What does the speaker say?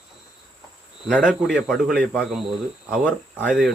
நடக்கூடிய படுகொலையை பார்க்கும்போது அவர் ஆயுதம்.